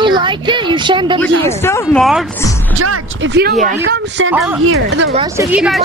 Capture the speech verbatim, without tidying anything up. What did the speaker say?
Like it, you send them here. You still have mods? Judge, if you don't Yeah. like them, send them here. The rest of you guys.